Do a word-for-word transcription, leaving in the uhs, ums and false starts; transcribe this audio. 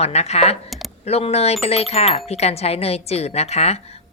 นะคะ ลงเนยไปเลยค่ะ พี่กันใช้เนยจืดนะคะ